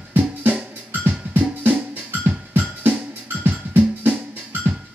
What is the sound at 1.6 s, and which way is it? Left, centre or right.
Music, right.